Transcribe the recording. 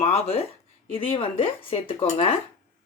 மாவு இதையும் வந்து சேர்த்துக்கோங்க.